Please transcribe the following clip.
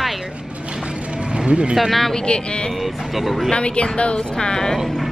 Fire. So now we getting those kind.